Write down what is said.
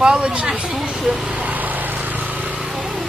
Палочки, суши.